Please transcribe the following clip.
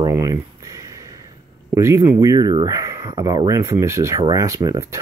Rolling. What is even weirder about Ranfamis's harassment of